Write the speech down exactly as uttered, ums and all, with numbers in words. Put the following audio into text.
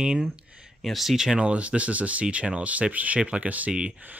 You know, C channel is, this is a C channel, it's shaped, shaped like a C.